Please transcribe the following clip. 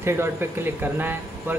Three dot पे click करना है और।